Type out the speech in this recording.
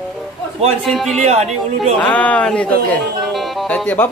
Puan Cynthia di Uludong. Ah, ni toke. Saya berapa?